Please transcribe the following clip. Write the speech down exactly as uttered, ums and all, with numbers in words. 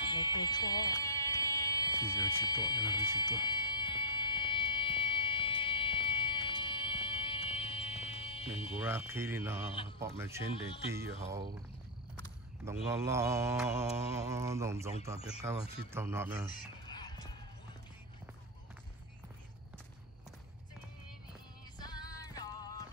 Chỉ giờ chỉ tổ cho nó chỉ tổ. Mình cũng ra khi đi nó bỏ mẹ trên để đi hậu đồng lo lo đồng giống ta biết cái chỉ tàu nó nữa.